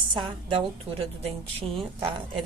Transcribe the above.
Passar da altura do dentinho, tá?